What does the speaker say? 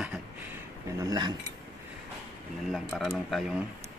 Ganun lang. Ganun lang, para lang tayong